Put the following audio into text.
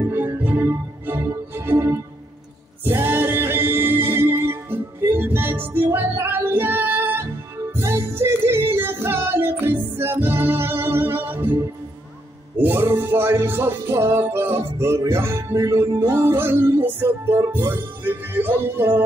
سارعي للمجد والعلياء، مجدي لخالق السماء. وارفع الخفاق أخضر يحمل النور المسطر، رددي الله.